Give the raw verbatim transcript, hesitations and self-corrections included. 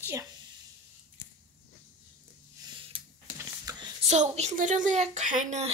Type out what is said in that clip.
Yeah. So we literally are kind of.